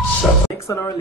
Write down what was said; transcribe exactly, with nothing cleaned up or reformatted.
Next on our